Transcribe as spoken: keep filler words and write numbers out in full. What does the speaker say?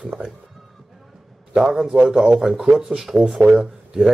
Ein. Daran sollte auch ein kurzes Strohfeuer direkt.